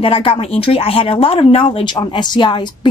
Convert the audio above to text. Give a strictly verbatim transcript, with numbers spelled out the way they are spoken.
That I got my injury, I had a lot of knowledge on S C Is.